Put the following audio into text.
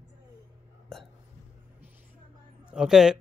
Okay.